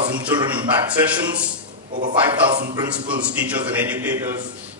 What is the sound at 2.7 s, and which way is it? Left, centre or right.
A man's voice, centre.